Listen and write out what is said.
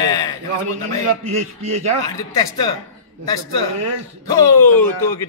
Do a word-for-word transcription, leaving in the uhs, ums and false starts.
Tengok ni, inilah P H P H ah. Ah, itu tester. Tester. Tu, tu kita.